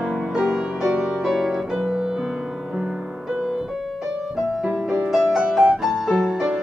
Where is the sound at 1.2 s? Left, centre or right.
Centre.